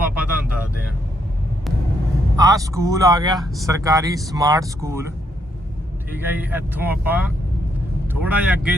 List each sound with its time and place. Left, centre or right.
0.0 s vehicle: centre
2.3 s speech: centre
6.1 s speech: centre